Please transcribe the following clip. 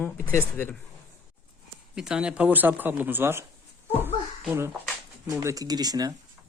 Bir test edelim. Bir tane power sub kablomuz var. Bunu buradaki girişine.